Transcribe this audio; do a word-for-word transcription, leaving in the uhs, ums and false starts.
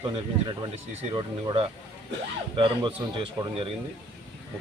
నిర్మించినటువంటి సీసీ రోడ్డుని కూడా ప్రారంభోత్సవం చేసుకోవడం జరిగింది.